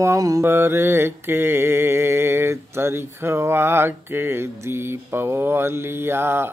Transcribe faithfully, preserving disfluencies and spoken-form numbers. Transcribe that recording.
नवंबर के तरीखवा के दीपावलिया।